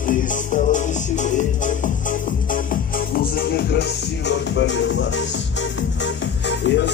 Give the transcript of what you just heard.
И стало веселее, музыка красиво полилась. Я